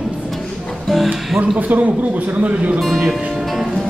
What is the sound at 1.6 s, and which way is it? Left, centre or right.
Speech, right.